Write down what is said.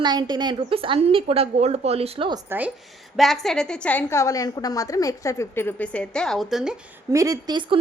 99 rupees. అన్నీ కూడా gold పాలిష్లో వస్తాయి. బ్యాక్ సైడ్ అయితే చైన్ కావాలి అనుకుంటే మాత్రం ఎక్స్ట్రా 50 రూపీస్ అయితే అవుతుంది. మీరు ఇది తీసుకున్న.